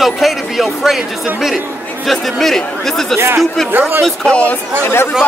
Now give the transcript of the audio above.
Okay to be afraid, just admit it. Just admit it. This is a stupid, worthless cause, and everybody.